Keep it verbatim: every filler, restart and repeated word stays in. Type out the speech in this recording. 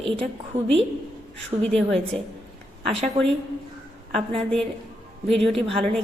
এটা খুবই সুবিধে হয়েছে। আশা করি আপনাদের ভিডিওটি ভালো লেগে।